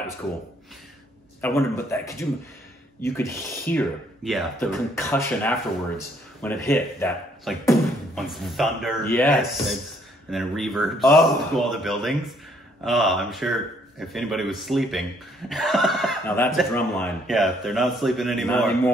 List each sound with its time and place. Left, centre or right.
1.4 s a man's voice: centre